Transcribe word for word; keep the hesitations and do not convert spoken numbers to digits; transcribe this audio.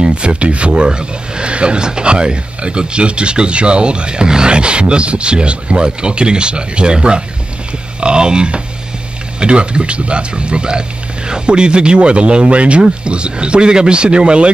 fifty-four. Hello. That was Hi. I go just just goes to show how old I am. Right. Listen, seriously. Yeah, what? All kidding aside here. Yeah. Steve Brown here. Um, I do have to go to the bathroom real bad. What do you think you are, the Lone Ranger? Listen, What do you think I've been sitting here with my legs?